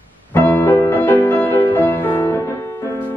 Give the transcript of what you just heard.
(no speech)